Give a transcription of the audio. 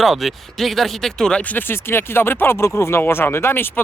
Ogrody, piękna architektura i przede wszystkim jaki dobry polbruk równo ułożony. Dla mnie się